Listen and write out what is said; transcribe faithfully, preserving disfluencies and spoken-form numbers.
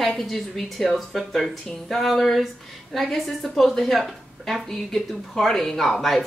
Packages retails for thirteen dollars, and I guess it's supposed to help after you get through partying all night.